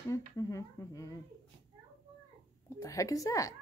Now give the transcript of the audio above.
What the heck is that?